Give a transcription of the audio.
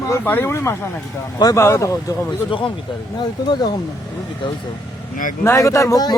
বাড়ি উড়ি মারছা না কিতা? ওই বাবা, দেখো, জখম হইছে। জখম কিতা রে? না, কোনো জখম না। কিতা হইছে? না, এগো তার মুখ।